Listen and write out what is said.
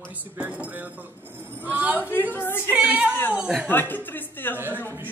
Um iceberg pra ela e falou: Ah, eu queria o seu! Olha que tristeza do João.